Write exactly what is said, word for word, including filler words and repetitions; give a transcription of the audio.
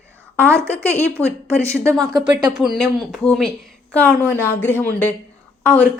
ആർക്കൊക്കെ ഈ പരിശുദ്ധമാക്കപ്പെട്ട പുണ്യഭൂമി കാണുവാൻ ആഗ്രഹമുണ്ട്, അവർക്ക്.